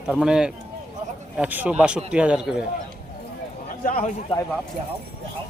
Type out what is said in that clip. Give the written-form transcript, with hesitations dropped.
তার মানে 162,000 করে। যা হয়েছে তাই ভাব, দেখাও।